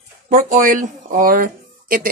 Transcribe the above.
Pork oil or